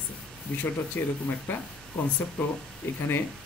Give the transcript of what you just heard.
বিষয়টা হচ্ছে এরকম একটা কনসেপ্টও এখানে।